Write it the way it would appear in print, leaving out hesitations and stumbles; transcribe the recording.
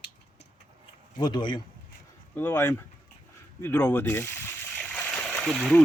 Водою. Виливаємо відро води, щоб ґрунт.